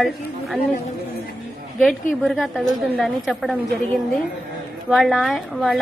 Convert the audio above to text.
అన్ని గేట్కి బురగా తగులుతుందని చెప్పడం జరిగింది. వాళ్ళ.